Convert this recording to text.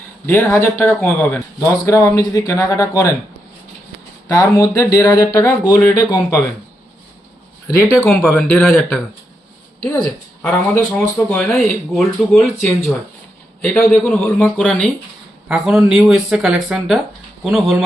1500 টাকা কমে পাবেন। 10 গ্রাম আপনি যদি কেনাকাটা করেন, তার মধ্যে 1500 টাকা গোল্ড রেটে কম পাবেন, রেটে কম পাবেন 1500 টাকা, ঠিক আছে? আর আমাদের সমস্ত গয়নাই gold two gold change হয়। এটাও দেখুন, হলমার্ক করা নেই, এখনও নিউ এসছে কালেকশানটা, কোনো হলমার্ক।